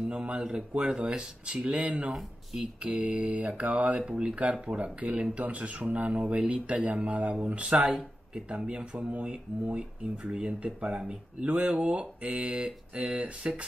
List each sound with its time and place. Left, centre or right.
0.1 s speech: right
7.6 s speech: right
10.0 s speech: centre